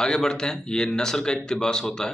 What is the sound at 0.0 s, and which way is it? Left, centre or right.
A man's voice, centre.